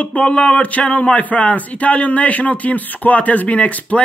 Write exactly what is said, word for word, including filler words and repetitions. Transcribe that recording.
Football Lover channel, my friends. Italian national team squad has been explained.